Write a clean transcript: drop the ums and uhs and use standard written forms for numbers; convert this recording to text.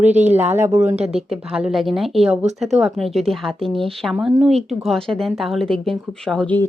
এই লাল আবরণটা দেখতে ভালো লাগে না। এই অবস্থাতেও আপনারা যদি হাতে নিয়ে সামান্য একটু ঘষা দেন তাহলে দেখবেন খুব সহজেই।